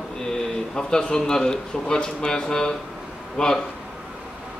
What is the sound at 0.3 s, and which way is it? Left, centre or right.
A man's voice, centre.